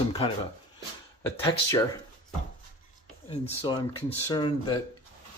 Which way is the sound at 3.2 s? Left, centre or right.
Centre.